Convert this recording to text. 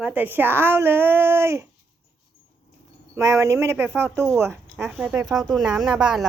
มาแต่เช้าเลย มาวันนี้ไม่ได้ไปเฝ้าตู้อะนะไม่ไปเฝ้าตู้น้ำหน้าบ้านเหรอ?